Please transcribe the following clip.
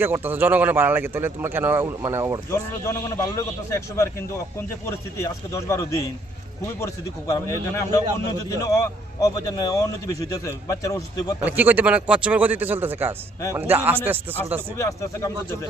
করতেছে জনগণের ভালো লাগে, তাহলে তোমরা কেন মানে অবরোধ? জনগণ ভালো করতেছে 100 বার, কিন্তু এখন যে পরিস্থিতি আজকে 10-12 দিন খুবই পরিস্থিতি খুব খারাপ। এখানে আমরা উন্নতির দিনে অউন্নতি বেশি হইতেছে, বাচ্চারা অসুস্থ হয়ে মানে কি কইতে, মানে কচ্ছপের গতিতে চলতেছে কাজ, মানে আস্তে আস্তে চলতেছে, খুবই আস্তে আস্তে কাম চলতেছে।